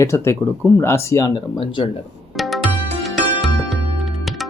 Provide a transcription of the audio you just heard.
ஏற்றத்தை கொடுக்கும். ராசியா நிறம் மஞ்சள் நிறம்.